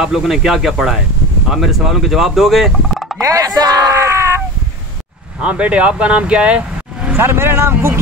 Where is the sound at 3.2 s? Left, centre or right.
Right.